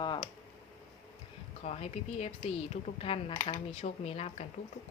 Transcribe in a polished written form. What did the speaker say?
ขอให้พี่ๆ FC ทุกๆท่านนะคะ มีโชคมีลาภกันทุกๆ